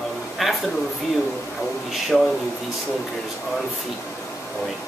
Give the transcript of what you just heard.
After the review, I will be showing you these sneakers on feet. Oh wait.